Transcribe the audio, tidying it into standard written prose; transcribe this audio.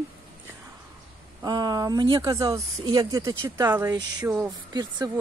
Мне казалось, я где-то читала еще в перцевой.